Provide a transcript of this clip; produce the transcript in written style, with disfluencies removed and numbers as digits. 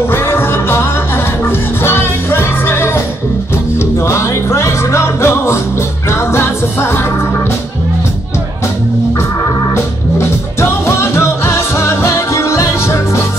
Way that I am. I ain't crazy. No, I ain't crazy, no, no. Now that's a fact. Don't want no asphalt regulations.